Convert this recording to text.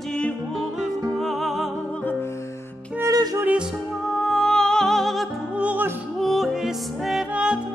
Dire au revoir. Quel joli soir pour jouer ses 20.